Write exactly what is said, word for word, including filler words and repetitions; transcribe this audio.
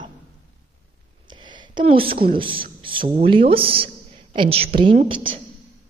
Der Musculus soleus entspringt